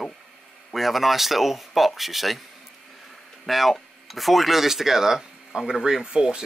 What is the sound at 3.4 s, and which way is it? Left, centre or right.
Speech, centre.